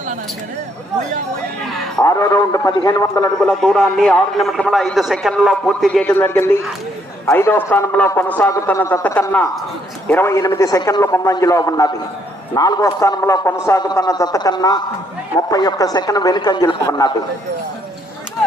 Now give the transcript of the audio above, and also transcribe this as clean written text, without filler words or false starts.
ఆరో రౌండ్ 1500 అడుగుల దూరాన్ని 6 నిమిషముల 5 సెకండ్లలో పూర్తి చేయడం జరిగింది. ఐదో స్థానంలో కొనసాగుతున్న జత కన్నా 28 సెకండ్లు ముందంజలో ఉన్నది. నాలుగో స్థానంలో కొనసాగుతున్న జత కన్నా 31 సెకండ్ వెనుకంజలో ఉన్నది.